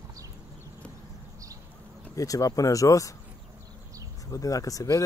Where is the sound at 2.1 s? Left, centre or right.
Left.